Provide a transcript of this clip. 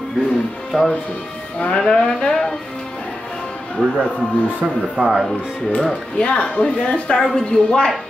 Being tortured. I don't know. We got to do something to fire this shit up. Yeah, we're going to start with your wife.